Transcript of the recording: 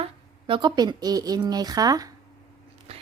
แล้วก็เป็น an ไงคะ